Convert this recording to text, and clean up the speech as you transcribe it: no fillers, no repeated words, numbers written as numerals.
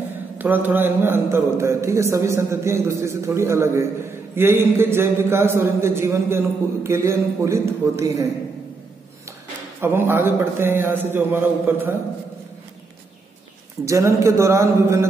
थोड़ा थोड़ा इनमें अंतर होता है, ठीक है। सभी संततियां एक दूसरे से थोड़ी अलग है। यही इनके जैव विकास और इनके जीवन के लिए अनुकूलित होती हैं। अब हम आगे बढ़ते हैं यहाँ से जो हमारा ऊपर था। जनन के दौरान विभिन्न।